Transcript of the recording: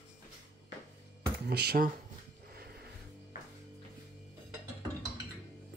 Așa.